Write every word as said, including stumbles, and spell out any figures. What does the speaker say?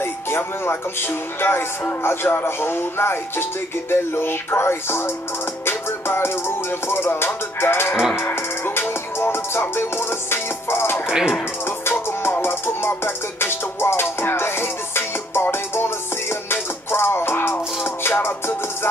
Gambling like I'm shooting dice. I drive the whole night just to get that low price. Everybody rooting for the underdog. Uh. But when you on the top, they wanna see you fall. Damn. But fuck 'em all, I put my back against the wall. They hate to see you ball, they wanna see a nigga crawl. Shout out to the